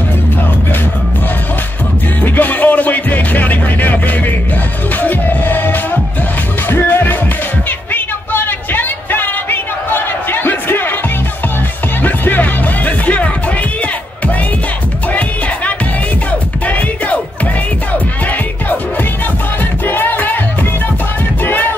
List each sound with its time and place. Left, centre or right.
2.2 s music: left
7.9 s a sound: left
12.0 s music: left
16.3 s music: left
19.9 s music: left
21.5 s music: left